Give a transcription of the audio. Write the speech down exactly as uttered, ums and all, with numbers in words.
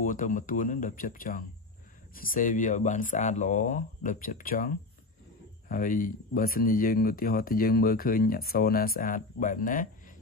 ទៅមួយតួនឹងដោយផ្ចិតផ្ចង់ សរសេរវាឲ្យបានស្អាតល្អដោយផ្ចិតផ្ចង់។ ហើយបើសិនជាយើងឧទាហរណ៍ថាយើងមើលឃើញអក្សរណាស្អាតបែបណា។